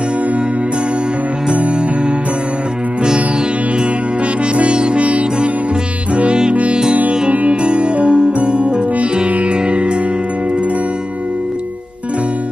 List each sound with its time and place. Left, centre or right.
4.7 s music: right
6.5 s music: right